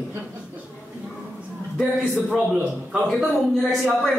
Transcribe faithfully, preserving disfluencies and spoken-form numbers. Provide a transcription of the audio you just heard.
That is the problem. Kalau kita mau menyeleksi apa yang